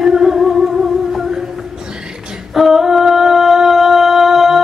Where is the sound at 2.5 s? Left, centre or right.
Centre.